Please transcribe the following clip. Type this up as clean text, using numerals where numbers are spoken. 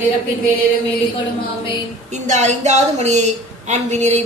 இறப்பின் வேளையிலும் வேண்டிக் கொள்ளும். ஆமென். இந்த ஐந்தாவது மணியை அன்பின்.